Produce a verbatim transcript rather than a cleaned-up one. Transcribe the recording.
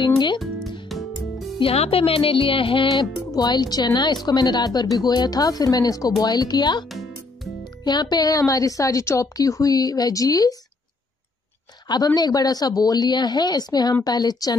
यहाँ पे मैंने लिया है बॉइल्ड चना, इसको मैंने रात भर भिगोया था, फिर मैंने इसको बॉईल किया। यहाँ पे है हमारी सारी चॉप की हुई वेजीज। अब हमने एक बड़ा सा बोल लिया है, इसमें हम पहले चना।